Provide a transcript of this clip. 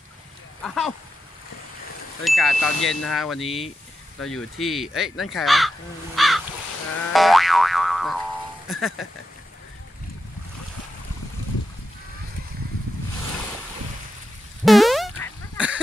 อ้าว บรรยากาศตอนเย็นนะฮะวันนี้เราอยู่ที่ เอ้ยนั่นใครวะ